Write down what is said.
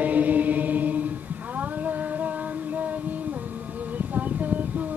Alaranda Himane.